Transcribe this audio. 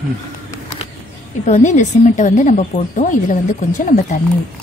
இப்போ வந்து இந்த சிமெண்ட்டை வந்து நம்ம போட்டோம். இதில் வந்து கொஞ்சம் நம்ம தண்ணி.